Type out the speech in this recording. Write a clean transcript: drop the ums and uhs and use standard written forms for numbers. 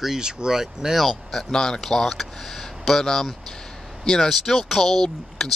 Degrees right now at 9 o'clock, but you know, still cold.